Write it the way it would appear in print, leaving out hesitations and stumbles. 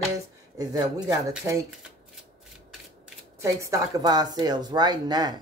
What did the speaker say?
This is that we got to take stock of ourselves right now.